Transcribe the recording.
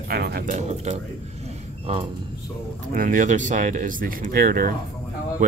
I don't have that hooked up. And then the other side is the comparator.